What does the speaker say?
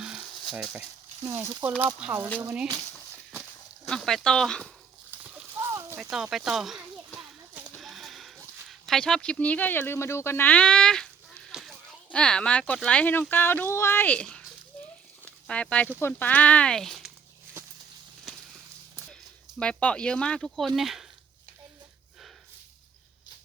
ใส่ไป เหนื่อยทุกคนรอบเขาเร็ววันนี้ อ่ะไปต่อ ไปต่อไปต่อ ใครชอบคลิปนี้ก็อย่าลืมมาดูกันนะ มากดไลค์ให้น้องก้าวด้วย ไปไปทุกคนไป ใบเปาะเยอะมากทุกคนเนี่ย